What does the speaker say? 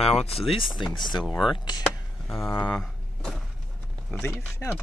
Now, these things still work. I believe, yeah,